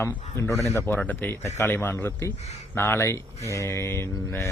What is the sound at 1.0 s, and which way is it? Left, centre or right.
Speech, left.